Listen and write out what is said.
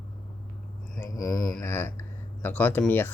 นี่นะฮะแล้วก็จะมี